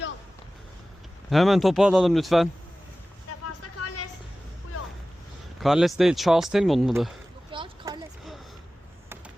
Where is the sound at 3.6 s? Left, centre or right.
Left.